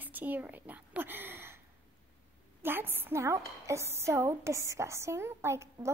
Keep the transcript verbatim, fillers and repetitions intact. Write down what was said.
To you right now. But that snout is so disgusting. Like, look.